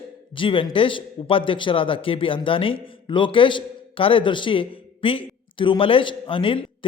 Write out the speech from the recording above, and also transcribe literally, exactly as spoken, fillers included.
G Venkatesh, ಉಪಾಧ್ಯಕ್ಷರಾದ KB Andani, Lokesh, ಕಾರ್ಯದರ್ಶಿ P Thirumalesh, Anil.